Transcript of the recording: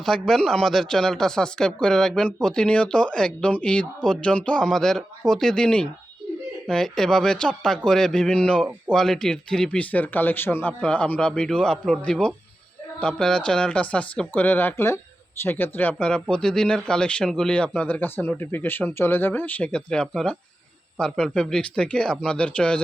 থাকবেন, আমাদের চ্যানেলটা সাবস্ক্রাইব করে রাখবেন। প্রতিনিয়ত একদম ঈদ পর্যন্ত আমাদের প্রতিদিনই এভাবে চারটা করে বিভিন্ন কোয়ালিটির থ্রি পিসের কালেকশন আমরা ভিডিও আপলোড দিব। তো আপনারা চ্যানেলটা সাবস্ক্রাইব করে রাখলে সেক্ষেত্রে আপনারা প্রতিদিনের কালেকশনগুলি আপনাদের কাছে নোটিফিকেশন চলে যাবে। সেক্ষেত্রে আপনারা পার্পেল ফেব্রিক্স থেকে আপনাদের চয়েস।